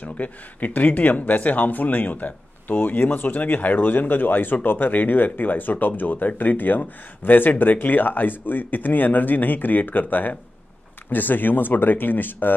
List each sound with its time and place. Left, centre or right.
0.0 s speech: left